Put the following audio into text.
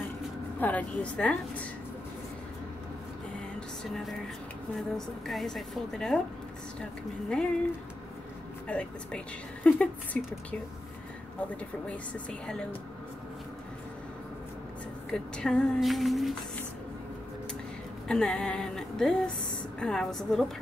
I thought I'd use that. And just another one of those little guys I folded up, stuck them in there. I like this page. It's super cute. All the different ways to say hello. It says good times. And then this was a little